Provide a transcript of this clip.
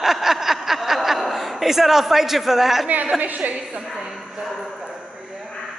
He said, I'll fight you for that. Come here, let me show you something that'll look better for you.